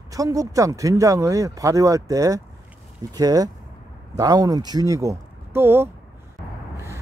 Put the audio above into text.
청국장, 된장을 발효할 때 이렇게 나오는 균이고, 또.